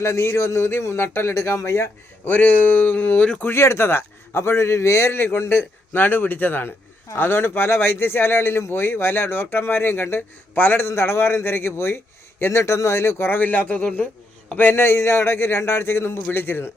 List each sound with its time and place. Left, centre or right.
0.0 s speech: left
2.3 s speech: left
3.4 s speech: left; by 14.1 s centre
14.5 s speech: left